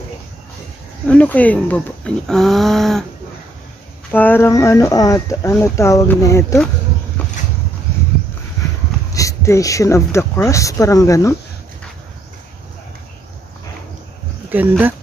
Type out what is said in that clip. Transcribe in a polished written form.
Ano kaya yung baba? Ah, parang ano at ano tawag na ito? Station of the Cross, parang ganun. Ganda.